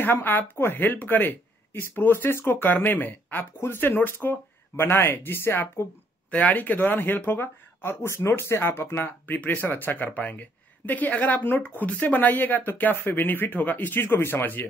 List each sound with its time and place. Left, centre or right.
0.0 s speech: left
6.3 s speech: left